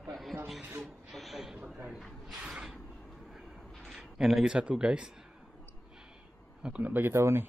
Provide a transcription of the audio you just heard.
And lagi satu guys, aku nak bagi tahu ni.